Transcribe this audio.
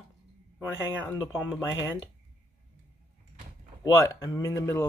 You want to hang out in the palm of my hand? What? I'm in the middle of